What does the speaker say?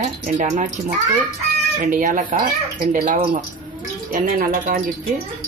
2 அன்னாச்சி மொக்கு, 2 ஏலக்காய், 2 லவங்கம். எண்ணெய் நல்லா காஞ்சிடுச்சு.